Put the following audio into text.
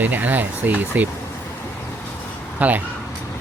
เนี่ยอะไร40เท่าไหร่